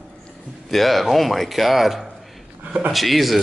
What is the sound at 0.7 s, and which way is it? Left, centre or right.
Speech, centre.